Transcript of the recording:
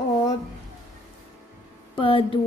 O pădure.